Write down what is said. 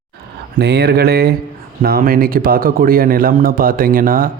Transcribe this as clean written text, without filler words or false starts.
நேயர்களே, நாம் இன்னைக்கு பார்க்கக்கூடிய நிலம்னு பார்த்தீங்கன்னா